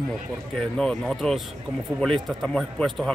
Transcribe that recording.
Porque nosotros como futbolistas estamos expuestos a